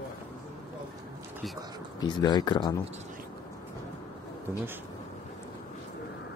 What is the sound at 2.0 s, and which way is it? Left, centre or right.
Speech, centre.